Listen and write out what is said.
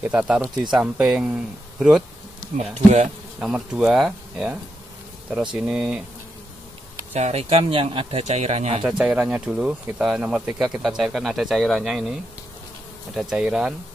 Kita taruh di samping brut nomor 2. Nomor 2 ya. Terus ini carikan yang ada cairannya. Ada cairannya dulu. Kita nomor 3 kita cairkan, ada cairannya ini. Ada cairan.